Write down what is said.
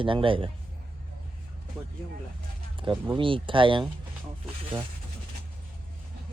หยังได้ ก็บ่มีค่าหยัง เอาสู้ๆ